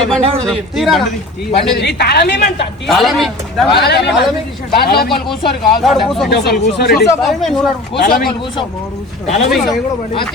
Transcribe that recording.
బండి కూడా తీ. బండి తీ. తాళమేమంట? తాళమి. దాంట్లో ఒకళ్ళు కూర్చోరు కావాలి. ఒకళ్ళు కూర్చోరు. కూర్చో, ఒకళ్ళు కూర్చో. తాళమి.